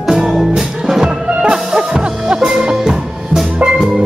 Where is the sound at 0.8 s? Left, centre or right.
Centre.